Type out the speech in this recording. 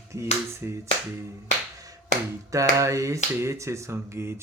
এসেছে, পিতা এসেছে সঙ্গে।